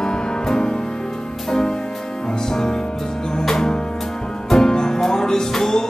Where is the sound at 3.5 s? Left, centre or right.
Centre.